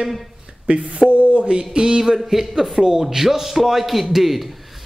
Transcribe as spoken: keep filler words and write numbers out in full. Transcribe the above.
Before he even hit the floor, just like it did.